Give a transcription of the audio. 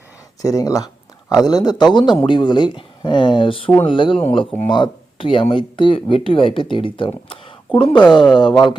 சரிங்களா? அதுலேருந்து தகுந்த முடிவுகளை சூழ்நிலைகள் உங்களுக்கு மாற்றி அமைத்து வெற்றி வாய்ப்பை தேடித்தரும். குடும்ப வாழ்க்கை.